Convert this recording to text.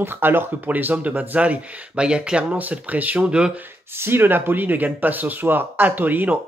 Alors que pour les hommes de Mazzarri, il y a clairement cette pression de si le Napoli ne gagne pas ce soir à Torino,